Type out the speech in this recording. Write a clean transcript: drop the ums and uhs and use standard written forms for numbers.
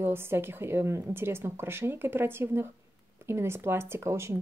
Всяких интересных украшений кооперативных, именно из пластика, очень.